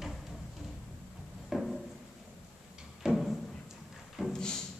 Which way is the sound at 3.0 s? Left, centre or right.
Centre.